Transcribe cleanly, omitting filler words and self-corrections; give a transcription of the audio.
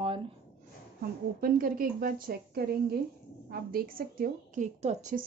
और हम ओपन करके एक बार चेक करेंगे। आप देख सकते हो केक तो अच्छे से।